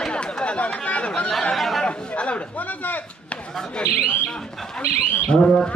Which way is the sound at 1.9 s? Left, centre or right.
Left.